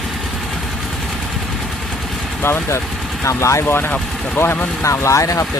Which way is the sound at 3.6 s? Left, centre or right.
Left.